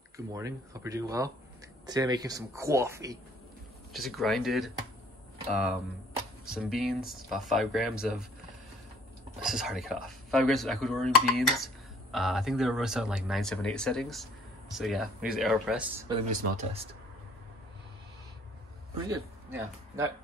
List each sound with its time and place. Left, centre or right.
0.3 s speech: centre
3.9 s speech: centre
6.4 s speech: centre
9.4 s speech: centre
16.1 s speech: centre
19.0 s speech: centre